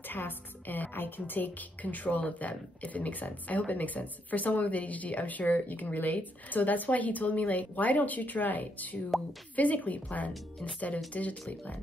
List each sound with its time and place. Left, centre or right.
0.1 s a woman's voice: left